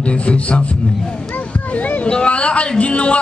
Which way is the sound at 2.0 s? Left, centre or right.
Left.